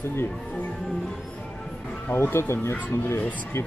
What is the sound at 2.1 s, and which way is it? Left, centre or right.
Speech, left.